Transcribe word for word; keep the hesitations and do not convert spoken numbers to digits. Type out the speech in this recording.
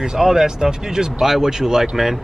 All that stuff. You just buy what you like, man.